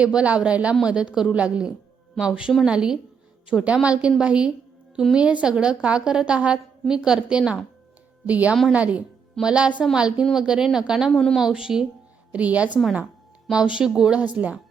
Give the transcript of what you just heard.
Table आवरायला मदत करू लागली. मावशी म्हणाली, छोट्या मालकीनबाई, तुम्ही हे सगळं का करत आहात? मी करते ना. रिया म्हणाली, मला असं मालकीन वगैरे नका ना म्हणू मावशी, रियाच म्हणा. मावशी गोड हसल्या.